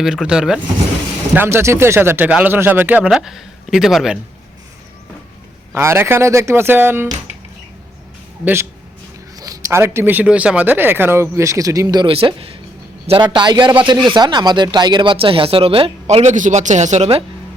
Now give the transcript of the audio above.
বের করতে পারবেন। দাম চাচ্ছি 23,000 টাকা, আলোচনা সাপেক্ষে আপনারা নিতে পারবেন। আর এখানে দেখতে পাচ্ছেন বেশ আরেকটি মেশিন রয়েছে আমাদের, এখানেও বেশ কিছু ডিম দেওয়া রয়েছে। যারা টাইগার বাচ্চা নিতে চান, আমাদের টাইগার বাচ্চা হ্যাচার হবে, অল্প কিছু বাচ্চা হ্যাচার হবে।